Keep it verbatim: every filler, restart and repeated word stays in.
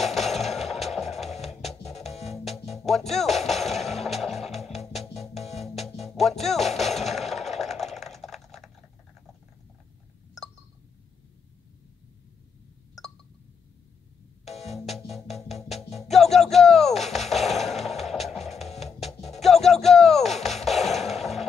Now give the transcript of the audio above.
One, two. One, two. Go, go, go! Go, go, go!